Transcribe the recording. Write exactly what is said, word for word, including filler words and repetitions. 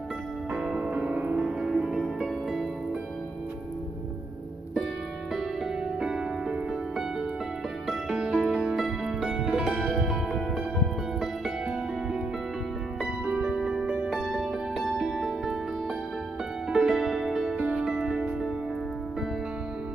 (no speech)